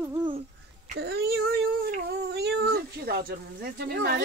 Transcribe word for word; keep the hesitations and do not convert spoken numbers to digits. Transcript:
Bizim ki de acırmımız. Bizim.